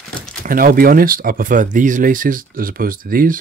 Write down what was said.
And I'll be honest, I prefer these laces as opposed to these.